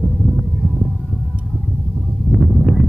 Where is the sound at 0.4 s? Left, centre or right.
Centre.